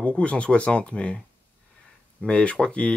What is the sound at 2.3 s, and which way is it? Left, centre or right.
Speech, left.